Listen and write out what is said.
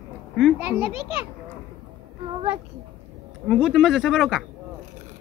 Dalle bike. Mo baki. Mugu tuma jasa baroka.